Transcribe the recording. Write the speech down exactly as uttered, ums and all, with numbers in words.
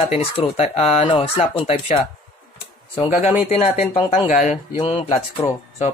Natin screw type, uh, no, snap-on type siya. So ang gagamitin natin pang tanggal yung flat screw. So